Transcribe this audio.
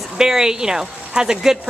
Very, you know, has a good